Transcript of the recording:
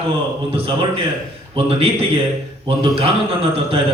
ಒಂದು ಸವರ್ಣೀಯ ಒಂದು ನೀತಿಗೆ ಒಂದು ಕಾನೂನನ್ನ ತರ್ತಾ ಇದ್ದಾರೆ.